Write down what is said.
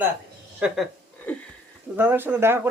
তো দাদার সাথে দেখা।